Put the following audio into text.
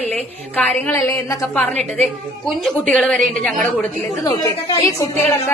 കാര്യങ്ങളല്ലേ എന്നൊക്കെ പറഞ്ഞിട്ട് ദേ കുഞ്ഞു കുട്ടികൾ വരെ ഉണ്ട് ഞങ്ങളുടെ കൂട്ടത്തിൽ. ഇത് നോക്കി, ഈ കുട്ടികളൊക്കെ.